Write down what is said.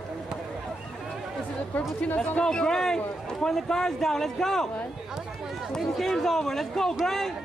Is it the purple team that's Let's go, Gray. We're putting the guards down. Let's go. What? The game's over. Let's go, Gray.